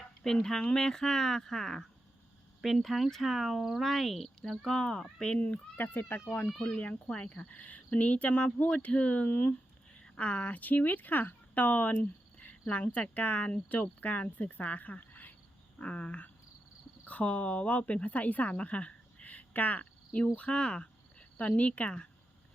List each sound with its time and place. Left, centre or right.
0.2 s speech: centre; by 6.2 s left
6.7 s a woman's voice: centre
20.3 s cricket: centre